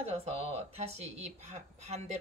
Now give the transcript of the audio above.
져서 다시 이 반대로.